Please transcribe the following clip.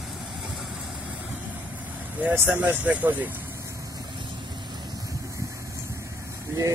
ये SMS देखो जी, ये।